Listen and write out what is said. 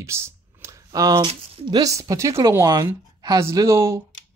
This particular one has little